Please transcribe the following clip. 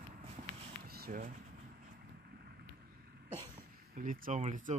Все. Лицом в лицо.